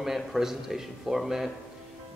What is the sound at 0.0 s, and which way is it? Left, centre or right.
A man's voice, centre.